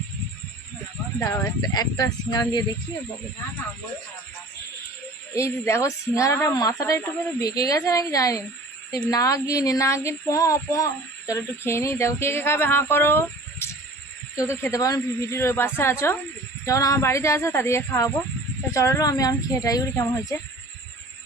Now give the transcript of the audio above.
দাঁড়াও, একটা একটা সিঙ্গারা নিয়ে দেখি বাবু। এই যে দেখো সিঙ্গারাটা মাথাটা একটু কিন্তু বেঁকে গেছে নাকি জানি না। নাগিন নাগিন প প। চলো একটু খেয়ে নিই। দেখো কে কে খাবে হাঁ করো। কেউ তো খেতে পারবে না, ভিডিওর বাসা আছো, যখন আমার বাড়িতে আসো তাদেরকে খাওয়াবো। তো চলো আমি এখন খেয়ে ট্রাই করি কেমন হয়েছে।